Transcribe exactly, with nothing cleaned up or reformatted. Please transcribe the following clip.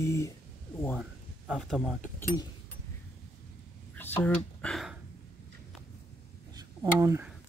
One aftermarket key. Reserve is on.